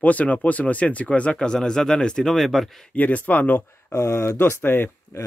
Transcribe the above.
Posebno na posebnoj sjednici koja je zakazana za 11. novembar, jer je stvarno dosta je